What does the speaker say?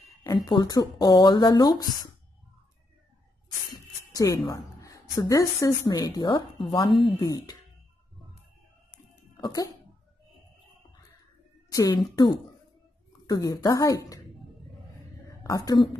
And pull through all the loops, chain 1. So this is made your one bead. Okay, chain 2 to give the height. After